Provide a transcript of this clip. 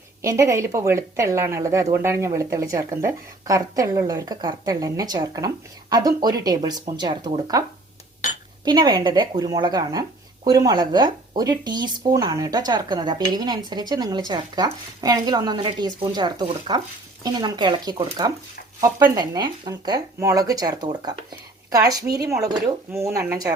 എന്റെ കയ്യിലിപ്പോൾ വെളുത്ത എള്ളാണുള്ളത്, അതുകൊണ്ടാണ് ഞാൻ വെളുത്ത എള്ള് ചേർക്കുന്നത്. കറുത്ത എള്ളുള്ളവർക്ക് കറുത്ത എള്ള് തന്നെ ചേർക്കണം. അതും 1 ടേബിൾ സ്പൂൺ ചേർത്ത് കൊടുക്കാം. പിന്നെ വേണ്ടത് കുരുമുളകാണ്. കുരുമുളക് 1 ടീസ്പൂണാണ് കേട്ടോ ചേർക്കുന്നത്. അപ്പോൾ എരിവിനനുസരിച്ച് നിങ്ങൾ ചേർക്കുക. വേണമെങ്കിൽ 1-1.5 ടീസ്പൂൺ ചേർത്ത് കൊടുക്കാം. ഇനി നമുക്ക് ഇളക്കി കൊടുക്കാം. ഒപ്പം തന്നെ നമുക്ക് മുളക് ചേർത്ത് കൊടുക്കാം. കാശ്മീരി മുളകൊരു 3 എണ്ണം.